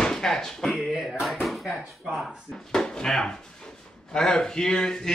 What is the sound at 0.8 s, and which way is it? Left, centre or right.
Speech, centre.